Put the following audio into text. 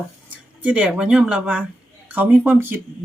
เจ๊แดงว่ายอมรับว่า เขามีความคิด